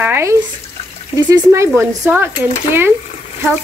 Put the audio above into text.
Guys, this is my bunso, Kenken. Help.